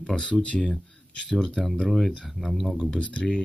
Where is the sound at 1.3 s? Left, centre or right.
Centre.